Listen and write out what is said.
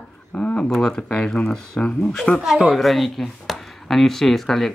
А, была такая же у нас все. Ну, что Вероники? Они все из коллекции.